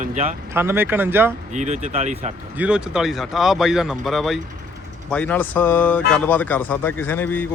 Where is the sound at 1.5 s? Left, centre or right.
Right.